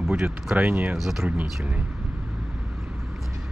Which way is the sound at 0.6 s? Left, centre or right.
Right.